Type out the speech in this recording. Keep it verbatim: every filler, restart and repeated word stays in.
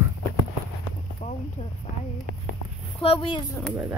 Fall into the fire. Chloe is.